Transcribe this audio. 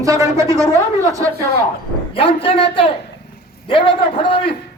तुमचा गणपती करू हा मी, लक्षात ठेवा. यांचे नेते देवेंद्र फडणवीस.